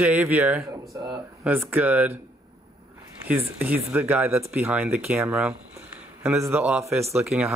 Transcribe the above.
Javier. What's up? That's good. He's the guy that's behind the camera. And this is the office looking at